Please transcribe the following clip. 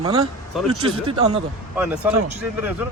Bana 300 Sana 350 fitit anladım. Aynen sana Tamam. 350 lira yazıyorum.